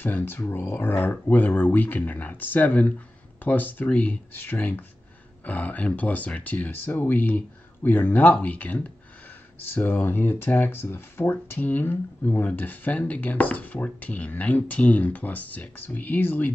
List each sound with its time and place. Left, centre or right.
0.0 s speech: left